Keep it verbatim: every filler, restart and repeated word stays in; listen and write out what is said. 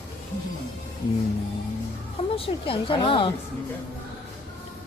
삼십만 원. 음. 한 번 쓸 게 아니잖아. 있으니까.